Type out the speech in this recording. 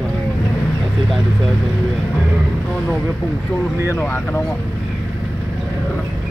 ស៊ី dinosaur ក្នុងវា នោះវាពងជុលគ្នានោះអាក្នុង។